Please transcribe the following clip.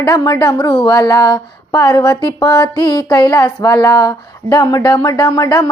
डम डमरूवाला, पार्वती पती कैलासवाला. डम डम डम डम.